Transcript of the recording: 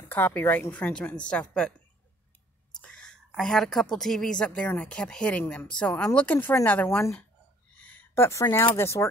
Copyright infringement and stuff, but I had a couple TVs up there and I kept hitting them. So I'm looking for another one. But for now, this works.